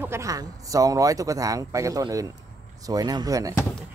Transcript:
ทุกกระถาง 200ทุกกระถางไปกับต้นอื่น สวยนะเพื่อน